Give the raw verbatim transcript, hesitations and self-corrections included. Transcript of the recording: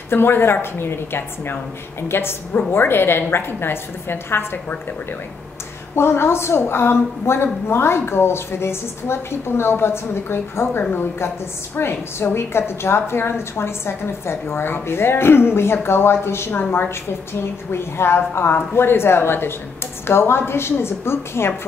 The more that our community gets known and gets rewarded and recognized for the fantastic work that we're doing. Well, and also, um, one of my goals for this is to let people know about some of the great programming we've got this spring. So we've got the job fair on the twenty-second of February. I'll be there. We have Go Audition on March fifteenth. We have... Um, the What is Go Audition? Go Audition is a boot camp for